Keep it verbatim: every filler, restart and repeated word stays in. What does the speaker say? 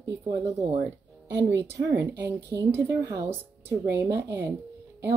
Before the Lord, and returned and came to their house to Ramah and.